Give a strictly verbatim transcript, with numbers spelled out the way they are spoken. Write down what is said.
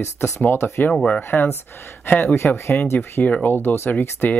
Tasmota firmware. Hence, we have handy here all those R X T.